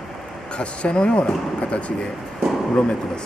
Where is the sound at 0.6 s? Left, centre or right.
Left.